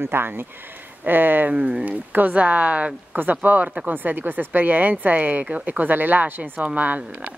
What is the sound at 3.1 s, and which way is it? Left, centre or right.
Speech, right.